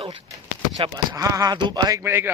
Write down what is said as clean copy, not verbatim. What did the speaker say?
शाबाश। हाँ हाँ, धूप, एक मिनट, एक।